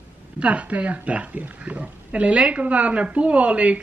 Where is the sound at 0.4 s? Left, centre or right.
Right.